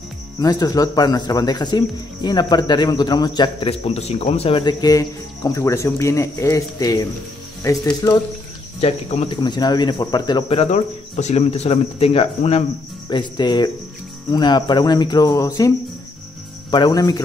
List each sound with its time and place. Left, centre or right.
0.4 s speech: centre
16.7 s speech: centre